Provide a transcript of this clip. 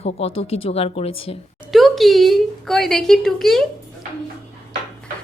কত কি জোগাড় করেছে। টুকি কই দেখি টুকি।